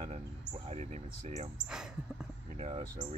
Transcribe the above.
And I didn't even see him, you know, so.